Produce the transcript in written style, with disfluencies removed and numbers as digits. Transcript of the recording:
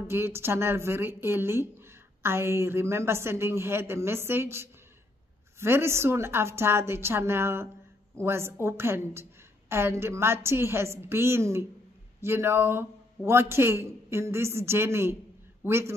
Gate channel very early. I remember sending her the message very soon after the channel was opened. And Mattie has been, you know, walking in this journey with